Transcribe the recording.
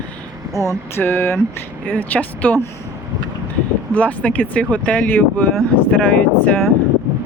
От, часто власники цих готелів стараються.